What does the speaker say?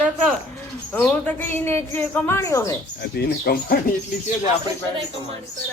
તો હું તો કઈ એને એટલી કમાણીઓ હે. એને કમાણી એટલી છે જ આપણી પાસે કમાણી.